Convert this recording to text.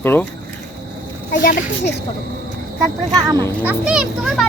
করো। আগে আমারটা শেষ করো, তারপরে আমার। তাসনিম, তোমার।